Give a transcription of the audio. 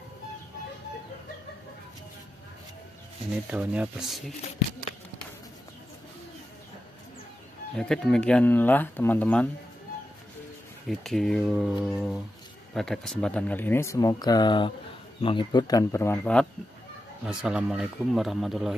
Ini daunnya bersih. Ya, oke, demikianlah teman-teman video pada kesempatan kali ini. Semoga menghibur dan bermanfaat. Wassalamualaikum warahmatullahi.